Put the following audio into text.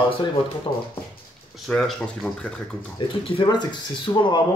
Ah, ça, ils vont être contents. Hein. Ceux-là, je pense qu'ils vont être très très contents. Et le truc qui fait mal, c'est que c'est souvent normalement.